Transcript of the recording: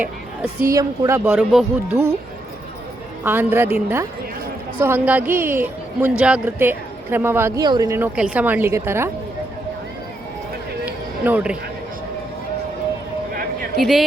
CM ಕೂಡ ಬರಬಹುದು ಆಂಧ್ರದಿಂದ. So ಹಾಗಾಗಿ ಮುಂಜಾಗ್ರತೆ ಕ್ರಮವಾಗಿ ಅವ್ರು ಏನೇನೋ ಕೆಲಸ ಮಾಡ್ಲಿಕತ್ತಾರ ನೋಡ್ರಿ. ಇದೇ.